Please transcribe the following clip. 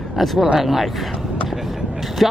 That's what I like.